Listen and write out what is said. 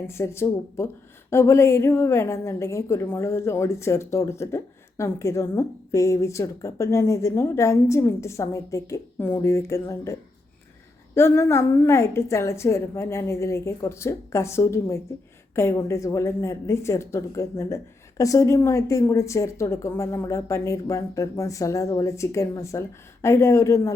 അനുസരിച്ച് ഉപ്പ്, അതുപോലെ എരിവ് വേണമെന്നുണ്ടെങ്കിൽ കുരുമുളക് ഓടി ചേർത്ത് കൊടുത്തിട്ട് നമുക്കിതൊന്ന് വേവിച്ചെടുക്കാം. അപ്പം ഞാനിതിന് ഒരു 5 മിനിറ്റ് സമയത്തേക്ക് മൂടി വെക്കുന്നുണ്ട്. ഇതൊന്ന് നന്നായിട്ട് തിളച്ച് വരുമ്പോൾ ഞാനിതിലേക്ക് കുറച്ച് കസൂരി മേത്തി കൈകൊണ്ട് ഇതുപോലെ നിരണ്ടി ചേർത്ത് കൊടുക്കുന്നുണ്ട്. കസൂരി മേത്തിയും കൂടെ ചേർത്ത് കൊടുക്കുമ്പോൾ നമ്മുടെ പനീർ ബട്ടർ മസാല, അതുപോലെ ചിക്കൻ മസാല, അതിന്റെ ഒരു